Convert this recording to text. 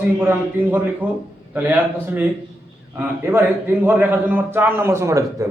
করে আমি 3 ঘর লিখবো, তাহলে 1 দশমিক, এবারে 3 ঘর লেখার জন্য আমার 4 নম্বর সংখ্যাটা লিখতে হবে।